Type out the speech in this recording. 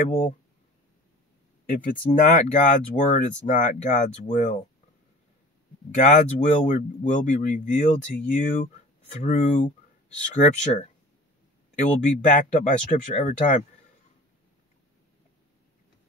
Bible. If it's not God's word, it's not God's will. God's will will be revealed to you through Scripture. It will be backed up by Scripture every time.